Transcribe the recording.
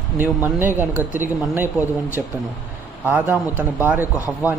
నీవు మన్నే గనుక తిరిగి మన్నైపోదువని చెప్పెను. ఆదాము తన భార్యకు హవ్వ.